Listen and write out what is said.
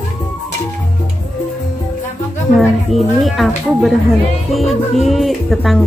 Nah, ini aku berhenti di tetangga.